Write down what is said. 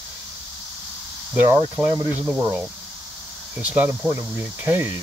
There are calamities in the world. It's not important that we be in a cave.